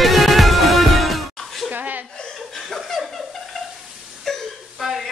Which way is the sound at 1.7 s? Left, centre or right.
Right.